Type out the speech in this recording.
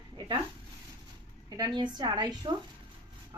এটা এটা নিয়ে এসছে 250।